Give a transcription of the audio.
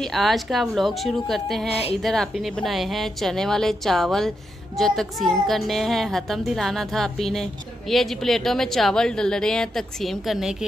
आज का व्लॉग शुरू करते हैं। इधर आपी ने बनाए हैं चने वाले चावल जो तकसीम करने हैं, ख़त्म दिलाना था आपी ने। ये जी प्लेटों में चावल डल रहे हैं तकसीम करने के।